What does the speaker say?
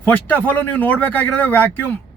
First of all ನೀವು ನೋಡಬೇಕಾಗಿರೋದೇ vacuum.